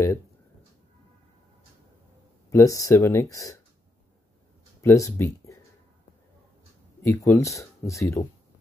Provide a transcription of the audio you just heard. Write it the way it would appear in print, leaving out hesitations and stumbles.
Plus 7x plus b equals 0.